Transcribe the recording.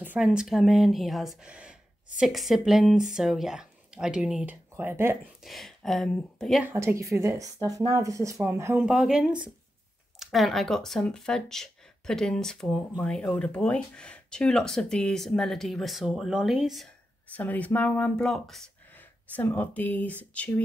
Of friends come in. He has 6 siblings, so yeah, I do need quite a bit. But yeah, I'll take you through this stuff now. This is from Home Bargains, and I got some fudge puddings for my older boy, 2 lots of these Melody Whistle lollies, some of these Maoam blocks, some of these chewy